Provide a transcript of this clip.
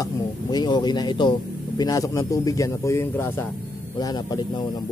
Mo, maging okay na ito. Pag pinasok ng tubig yan, natuyo yung grasa, wala na, palit na ho ng